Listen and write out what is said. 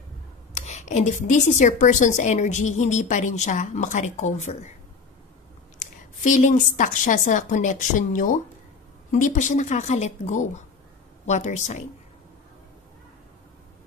And if this is your person's energy, hindi pa rin siya makarecover. Feeling stuck siya sa connection nyo, hindi pa siya nakaka-let go. Water sign.